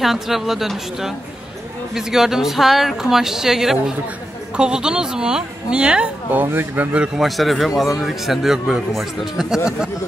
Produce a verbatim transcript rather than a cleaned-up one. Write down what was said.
And Travel'a dönüştü. Biz gördüğümüz her kumaşçıya girip Kovulduk. Kovuldunuz mu? Niye? Babam dedi ki ben böyle kumaşlar yapıyorum. Adam dedi ki sende yok böyle kumaşlar.